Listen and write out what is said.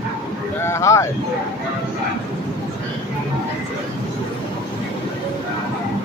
Yeah, hi.